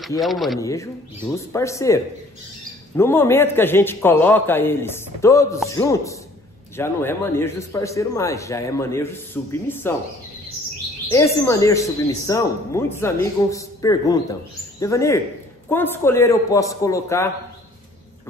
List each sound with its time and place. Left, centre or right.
0.0 s a man's voice: centre
3.0 s a man's voice: centre
11.1 s a man's voice: centre